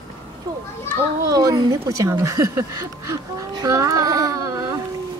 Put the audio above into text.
おお、猫ちゃん。ああ。